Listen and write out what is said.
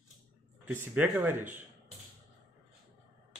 Ты себе говоришь?